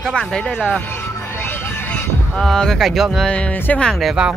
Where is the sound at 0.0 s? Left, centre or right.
Centre.